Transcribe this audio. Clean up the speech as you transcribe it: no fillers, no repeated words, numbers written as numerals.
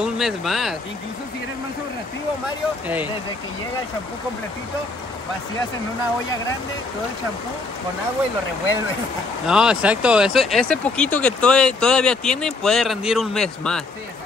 Un mes más. Incluso si eres más ahorrativo, Mario, desde que llega el champú completito, vacías en una olla grande todo el champú con agua y lo revuelves. No, exacto. Ese poquito que todavía tiene puede rendir un mes más. Sí, exacto.